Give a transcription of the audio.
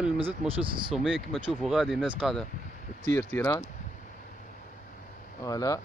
مازلت موجود في ال sommet، كما تشوفوا غادي الناس قاعدة تطير تيران. Voilà.